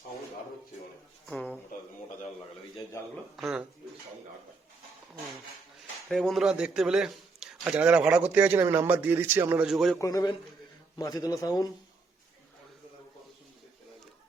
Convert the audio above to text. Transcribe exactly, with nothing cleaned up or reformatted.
Sound guard হচ্ছে অনেক। ও। মোটা মোটা জাল লাগালে ওই যে জালগুলো হ্যাঁ ওই সাউন্ড গার্ড হয়। হ্যাঁ বন্ধুরা, দেখতে পেলে। আর যারা যারা ভাড়া করতে চাইছেন, আমি নাম্বার দিয়ে দিচ্ছি, আপনারা যোগাযোগ করে নেবেন। মাছিতলা সাউন্ড।